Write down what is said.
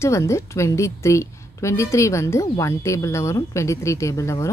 வந்து 23. 23 வந்து 1 டேபிளில் வரும், 23 டேபிளில் வரும்.